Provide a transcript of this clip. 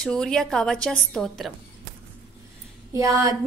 సూర్యకవచ స్తోత్రం. యా.